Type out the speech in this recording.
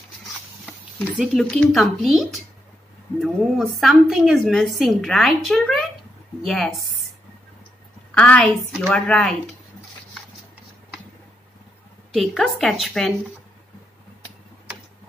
Is it looking complete? No, something is missing, right children? Yes. Eyes, you are right. Take a sketch pen.